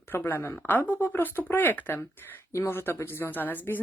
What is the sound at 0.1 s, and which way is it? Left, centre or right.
Speech, left.